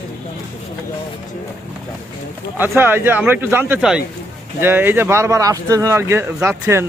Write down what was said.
আচ্ছা, এই যে আমরা একটু জানতে চাই যে এই যে বারবার আসতেছেন আর যাচ্ছেন।